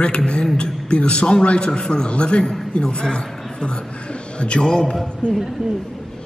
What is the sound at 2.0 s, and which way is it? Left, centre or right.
A man's voice, left.